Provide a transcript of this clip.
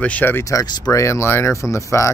A Chevytec spray and liner from the factory.